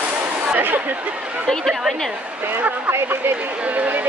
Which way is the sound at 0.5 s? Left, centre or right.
Right.